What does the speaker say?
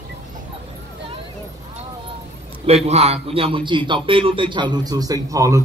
Le kuv has, kuv nyaj mus ncig tau peb lub teb chaws lug txug Saint Paul lug.